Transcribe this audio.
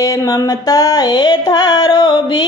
ममता ए थारो।